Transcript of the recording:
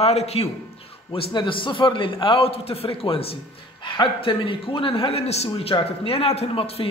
RQ، واسند الصفر لل output frequency، حتى من يكونن هذن السويتشات اثنيناتهن مطفيه.